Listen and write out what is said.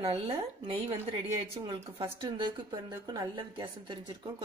நல்ல நெய் வந்து ரெடி ஆயிடுச்சு. உங்களுக்கு ஃபர்ஸ்ட் இருந்ததுக்கும் இப்போ இருந்ததுக்கும் நல்ல வித்தியாசம் தெரிஞ்சிருக்கும்.